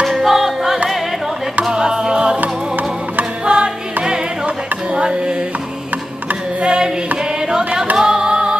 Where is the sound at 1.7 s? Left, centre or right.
Right.